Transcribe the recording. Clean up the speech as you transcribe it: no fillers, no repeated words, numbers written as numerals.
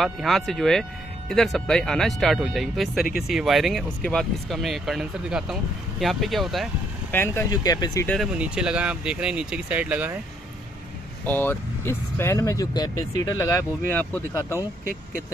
बाद यहाँ से जो है इधर सप्लाई आना स्टार्ट हो जाएगी। तो इस तरीके से ये वायरिंग है। उसके बाद इसका मैं कंडेंसर दिखाता हूँ। यहाँ पे क्या होता है, फैन का जो कैपेसिटर है वो नीचे लगा है, आप देख रहे हैं नीचे की साइड लगा है। और इस फैन में जो कैपेसिटर लगा है वो भी मैं आपको दिखाता हूँ कि कितने।